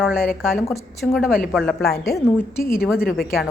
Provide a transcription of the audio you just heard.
ഉള്ളതിനേക്കാളും കുറച്ചും കൂടെ വലിപ്പമുള്ള പ്ലാന്റ് 120 രൂപയ്ക്കാണ്.